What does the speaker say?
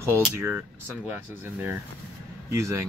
Holds your sunglasses in there using.